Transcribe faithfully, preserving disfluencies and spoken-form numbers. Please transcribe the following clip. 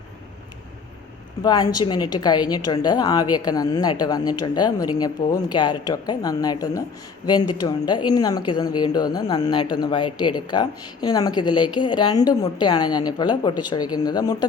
അപ്പോൾ അഞ്ച് മിനിറ്റ് കഴിഞ്ഞിട്ടുണ്ട്. ആവിയൊക്കെ നന്നായിട്ട് വന്നിട്ടുണ്ട്. മുരിങ്ങപ്പൂവും ക്യാരറ്റും ഒക്കെ നന്നായിട്ടൊന്ന് വെന്തിട്ടുമുണ്ട്. ഇനി നമുക്കിതൊന്ന് വീണ്ടും ഒന്ന് നന്നായിട്ടൊന്ന് വഴറ്റിയെടുക്കാം. ഇനി നമുക്കിതിലേക്ക് രണ്ട് മുട്ടയാണ് ഞാനിപ്പോൾ പൊട്ടിച്ചൊഴിക്കുന്നത്. മുട്ട.